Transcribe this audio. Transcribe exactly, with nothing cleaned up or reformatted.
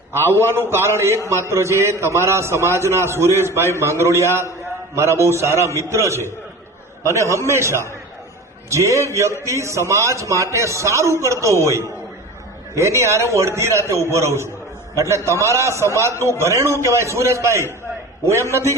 આવવાનું કારણ એકમાત્ર છે, તમારા સમાજના સુરેશભાઈ માંગરોળિયા મારા બહુ સારા મિત્ર છે અને હંમેશા જે વ્યક્તિ સમાજ માટે સારું કરતો હોય એની હારે હું અડધી રાતે ઊભો રહું છું. એટલે તમારા સમાજનું ઘરેણું કહેવાય સુરેશભાઈ. હું એમ નથી.